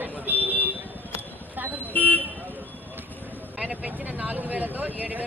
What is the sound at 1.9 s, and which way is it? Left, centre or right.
Speech, left.